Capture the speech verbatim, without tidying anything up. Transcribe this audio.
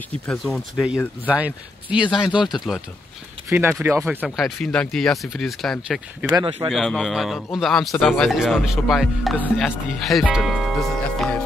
Die Person, zu der ihr sein, die ihr sein solltet, Leute. Vielen Dank für die Aufmerksamkeit. Vielen Dank dir, Yassin, für dieses kleine Check. Wir werden euch weiter auf dem Laufenden halten. Und unsere Amsterdam-Reise ist noch nicht vorbei. Das ist erst die Hälfte, Leute. Das ist erst die Hälfte.